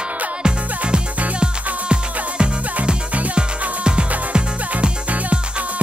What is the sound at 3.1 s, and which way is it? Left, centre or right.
Music, right.